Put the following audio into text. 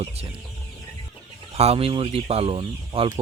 হচ্ছেন। ফাউমি মুরগি পালন অল্প।